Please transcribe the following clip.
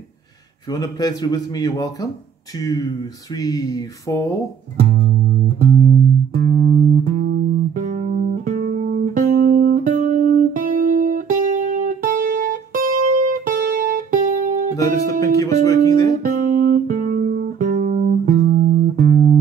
If you want to play through with me, you're welcome. 2, 3, 4. Notice the pinky was working there.